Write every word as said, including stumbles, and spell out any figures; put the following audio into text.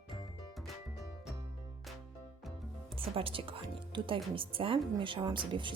Zobaczcie, kochani, tutaj w misce wmieszałam sobie wszystko.